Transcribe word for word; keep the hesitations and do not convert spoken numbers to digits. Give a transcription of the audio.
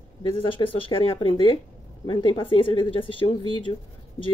Às vezes as pessoas querem aprender, mas não tem paciência às vezes de assistir um vídeo, de